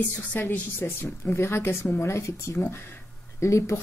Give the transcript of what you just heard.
Sur sa législation. On verra qu'à ce moment-là, effectivement, les